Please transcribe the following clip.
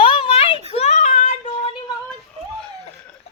ও মাই god, অনেক ভালো লাগছে।